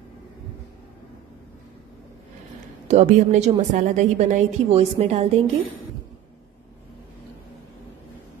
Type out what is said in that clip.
तो अभी हमने जो मसाला दही बनाई थी वो इसमें डाल देंगे।